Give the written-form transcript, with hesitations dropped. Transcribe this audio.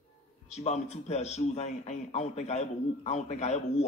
She bought me two pair of shoes. I don't think I ever wore.